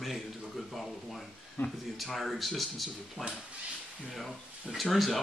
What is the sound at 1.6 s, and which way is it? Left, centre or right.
Speech, left.